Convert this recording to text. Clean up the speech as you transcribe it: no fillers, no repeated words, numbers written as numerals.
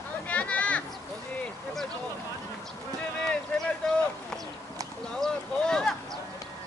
가운데 하나. 언니 세발 더. 동재민 세발 더. 더 나와 더.